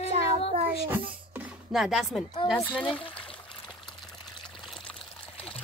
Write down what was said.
نه، دست منه، دست منه.